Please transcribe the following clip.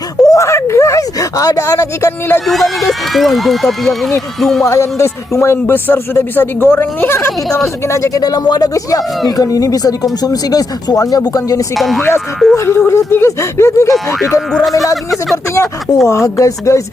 Wah guys, ada anak ikan nila juga nih guys. Wah, tapi yang ini lumayan guys, lumayan besar, sudah bisa digoreng nih. Kita masukin aja ke dalam wadah guys ya. Ikan ini bisa dikonsumsi guys, soalnya bukan jenis ikan hias. Wah, lihat nih guys, lihat nih guys, ikan gurame lagi nih sepertinya. Wah guys, guys.